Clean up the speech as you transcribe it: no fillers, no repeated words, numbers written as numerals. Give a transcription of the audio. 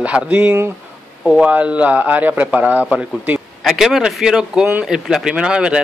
jardín o a la área preparada para el cultivo. ¿A qué me refiero con la primera hoja